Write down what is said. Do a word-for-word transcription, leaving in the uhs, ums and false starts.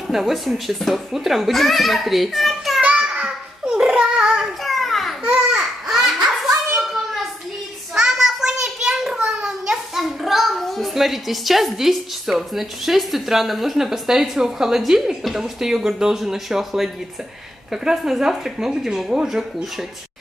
На восемь часов. Утром будем смотреть. Мама, Афоня первому, мне второму. Ну, смотрите, сейчас десять часов. Значит, в шесть утра нам нужно поставить его в холодильник, потому что йогурт должен еще охладиться. Как раз на завтрак мы будем его уже кушать.